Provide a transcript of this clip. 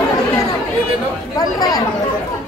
बन रहा है।